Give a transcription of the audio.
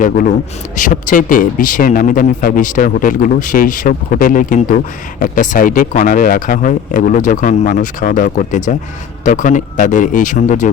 জায়গাগুলো সবচাইতে বিশ্বের নামি দামি 5 স্টার হোটেলগুলো, সেই সব হোটেলে কিন্তু একটা সাইডে কর্নারে রাখা হয়। এগুলো যখন মানুষ খাওয়া দাওয়া করতে যায় তখন তাদের এই সৌন্দর্য।